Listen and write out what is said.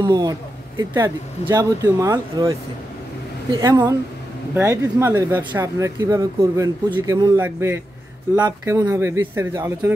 Commode ইত্যাদি যাবতীয় মাল রয়েছে। তো এমন ভ্যারাইটিস মালের ব্যবসা আপনারা কিভাবে করবেন, পুঁজি কেমন লাগবে, লাভ কেমন হবে, বিস্তারিত আলোচনা।